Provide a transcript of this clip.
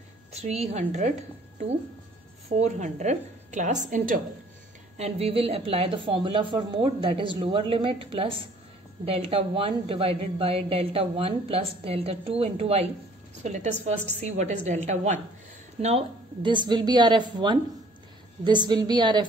300 to 400 class interval. And we will apply the formula for mode, that is lower limit plus delta 1 divided by delta 1 plus delta 2 into I. So let us first see what is delta 1. Now this will be our F1, this will be our